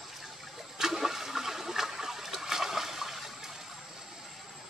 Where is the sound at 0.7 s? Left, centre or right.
Centre.